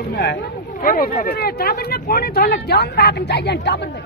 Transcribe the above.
टाबर ने पानी थोड़ा ध्यान रखना चाहिए टाबर ने।